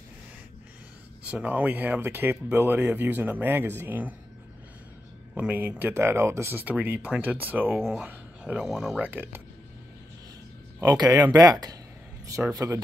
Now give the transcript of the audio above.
So now we have the capability of using a magazine. Let me get that out. This is 3D printed, so I don't want to wreck it. Okay, I'm back. Sorry for the